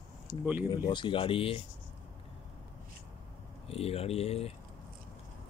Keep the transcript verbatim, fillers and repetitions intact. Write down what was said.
बोलिए। मेरे बॉस की गाड़ी है, ये गाड़ी है।